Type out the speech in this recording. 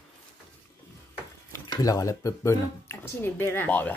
ဆွံလီၤဂာ်လၢပၢပၢန့ၣ်, အထံၣ်န့ၣ်ဘဲရၣ်,